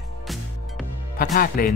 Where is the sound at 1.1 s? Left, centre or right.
Left.